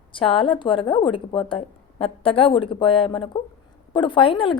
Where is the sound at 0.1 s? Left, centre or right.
Left.